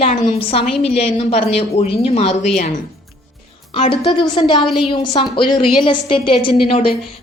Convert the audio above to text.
ാണെന്നും സമയമില്ല എന്നും പറഞ്ഞ് ഒഴിഞ്ഞു മാറുകയാണ്. അടുത്ത ദിവസം രാവിലെ യുങ്സാങ് ഒരു റിയൽ എസ്റ്റേറ്റ് ഏജന്റിനോട്